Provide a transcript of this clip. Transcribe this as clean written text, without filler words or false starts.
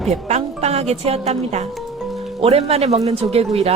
배 빵빵하게 채웠답니다. 오랜만에 먹는 조개구이라.